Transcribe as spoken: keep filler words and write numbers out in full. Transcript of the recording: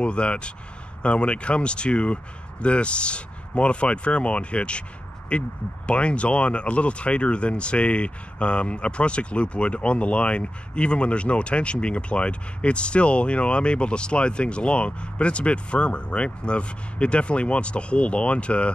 That uh, when it comes to this modified Farrimond hitch, it binds on a little tighter than, say, um, a Prusik loop would on the line, even when there's no tension being applied. It's still, you know, I'm able to slide things along, but it's a bit firmer, right? It definitely wants to hold on to